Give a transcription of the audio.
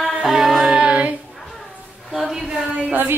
See you later. Love you guys. Love you.